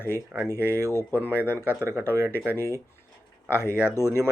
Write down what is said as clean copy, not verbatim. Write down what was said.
आहे आणि हे ओपन मैदान कातरखटाव या ठिकाणी आहे. या दोन्ही.